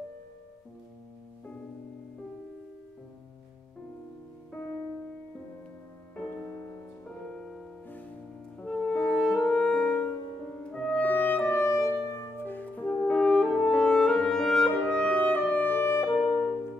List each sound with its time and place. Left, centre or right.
7.2 s music: centre
9.2 s music: centre; by 12.3 s left
12.4 s music: left
13.0 s clarinet: centre; by 16.4 s left